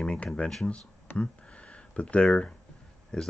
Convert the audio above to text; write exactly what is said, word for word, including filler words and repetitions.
Naming conventions. Hmm? But there is.